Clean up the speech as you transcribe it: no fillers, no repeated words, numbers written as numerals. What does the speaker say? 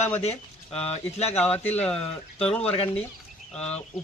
मध्ये इथल्या गावातील तरुण वर्गांनी.